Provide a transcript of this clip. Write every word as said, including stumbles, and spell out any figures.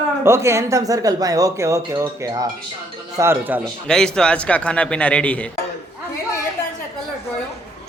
Okay, anthem circle પાસે. Okay okay okay, હા, સારું, ચાલો ગાઈસ, તો આજ કા ખાના પીના રેડી હે. કલર જોયો.